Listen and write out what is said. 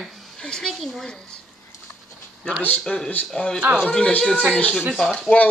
He's making noises. Ja, aber Wiener Schnitzel nicht Schlittenfahrt. Well,